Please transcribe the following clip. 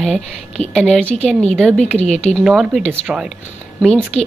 है कि energy can neither be created nor be destroyed, means कि।